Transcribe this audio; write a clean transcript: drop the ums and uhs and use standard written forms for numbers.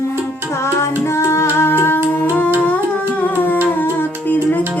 کا ناؤ، تن۔